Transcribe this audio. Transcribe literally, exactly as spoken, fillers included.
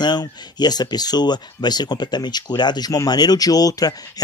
E essa pessoa vai ser completamente curada de uma maneira ou de outra.